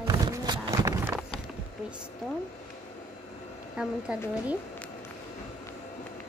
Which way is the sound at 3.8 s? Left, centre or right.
Centre.